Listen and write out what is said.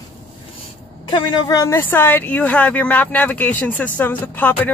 Coming over on this side, you have your map navigation systems popping.